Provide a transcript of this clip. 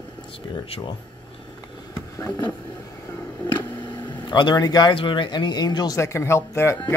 Spiritual. Are there any guides? Are there any angels that can help that